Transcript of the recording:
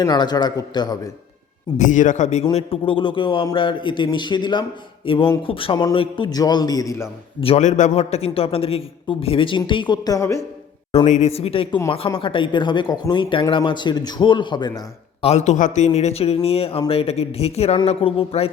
নাড়াচাড়া করতে হবে। ভেজে রাখা বেগুনের টুকরোগুলোকেও আমরা এতে মিশিয়ে দিলাম এবং খুব সামান্য একটু জল দিয়ে দিলাম। জলের ব্যবহারটা কিন্তু আপনাদেরকে একটু ভেবেচিন্তেই করতে হবে, কারণ এই রেসিপিটা একটু মাখা মাখা টাইপের হবে, কখনোই ট্যাংরা মাছের ঝোল হবে না। আলতো হাতে নেড়ে চেড়ে নিয়ে আমরা এটাকে ঢেকে রান্না করব প্রায়।